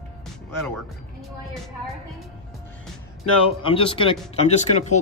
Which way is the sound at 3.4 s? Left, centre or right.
Left.